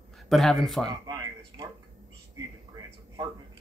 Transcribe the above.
But having fun. Not buying this Mark Stephen Grant's apartment.